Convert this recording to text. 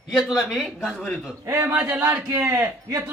ये तुला मी घास भरितो. ए माझ्या लाडके, ये.